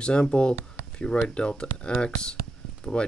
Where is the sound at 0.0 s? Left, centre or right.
Centre.